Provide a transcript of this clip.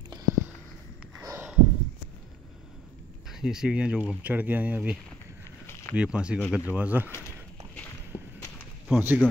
ये सीढ़ियाँ जो हम चढ़ के आए हैं अभी, ये फांसी का दरवाज़ा, फांसी का।